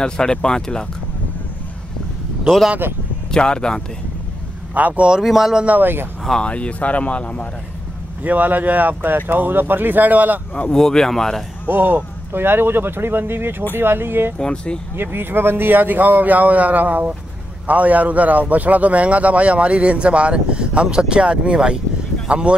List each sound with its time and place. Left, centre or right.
0.0 s speech: centre
3.3 s speech: centre
4.7 s speech: right
5.2 s speech: centre
5.7 s speech: right
6.4 s speech: left
8.2 s speech: right
10.5 s speech: left
10.8 s speech: centre
11.6 s speech: right
14.4 s speech: left
15.0 s speech: right